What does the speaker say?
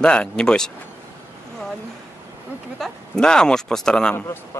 Да, не бойся. Ладно. Руки вот так? Да, можешь по сторонам.